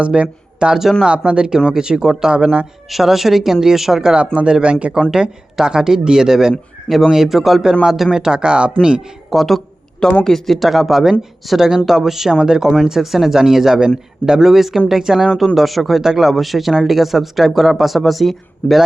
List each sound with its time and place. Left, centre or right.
0.0 s speech: right
1.5 s speech: centre
2.9 s speech: centre
4.1 s speech: right
5.1 s speech: centre
8.2 s speech: right
9.3 s speech: centre
10.7 s speech: centre